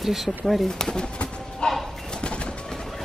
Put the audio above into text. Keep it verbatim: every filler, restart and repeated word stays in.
Смотри, что творится.